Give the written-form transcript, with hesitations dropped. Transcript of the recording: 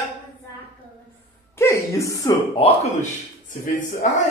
Os óculos. Que isso? Óculos? Você fez isso? Ah,